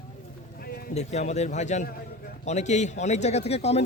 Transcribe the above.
দেখি আমাদের ভাইজান অনেকেই অনেক জায়গা থেকে কমেন্ট।